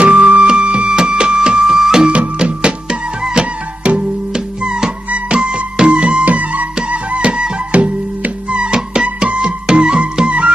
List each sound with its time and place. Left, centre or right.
0.0 s music: right
2.1 s music: right